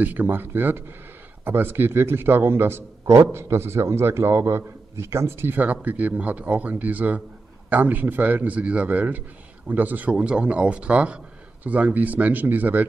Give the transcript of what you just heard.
Gemacht wird. Aber es geht wirklich darum, dass Gott, das ist ja unser Glaube, sich ganz tief herabgegeben hat, auch in diese ärmlichen Verhältnisse dieser Welt. Und das ist für uns auch ein Auftrag, zu sagen, wie es Menschen in dieser Welt